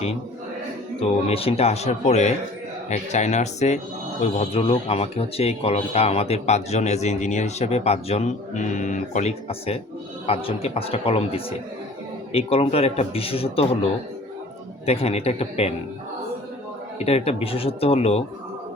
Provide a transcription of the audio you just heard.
তো মেশিনটা আসার পরে এক চায়না আসছে, ওই ভদ্রলোক আমাকে হচ্ছে এই কলমটা, আমাদের পাঁচজন as a engineer হিসেবে পাঁচজন কলিগ আছে, পাঁচজনকে পাঁচটা কলম দিছে। এই কলমটার একটা বিশেষত্ব হলো, দেখেন এটা একটা পেন, এটার একটা বিশেষত্ব হলো।